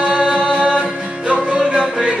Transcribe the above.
Doch Tulga.